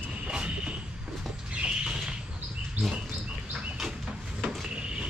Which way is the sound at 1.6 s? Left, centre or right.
Centre.